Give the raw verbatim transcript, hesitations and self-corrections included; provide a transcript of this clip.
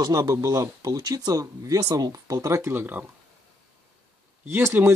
Должна бы была получиться весом в полтора килограмма. Если мы